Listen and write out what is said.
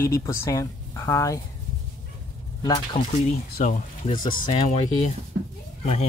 80% high, not completely. So there's a sand right here. My hand.